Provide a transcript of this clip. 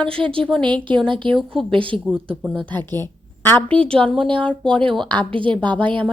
মানুষের জীবনে কেউ না কেউ খুব বেশি গুরুত্বপূর্ণ থাকে। আবরিজ জন্ম নেওয়ার পরেও আবরিজের বাবাই আমার।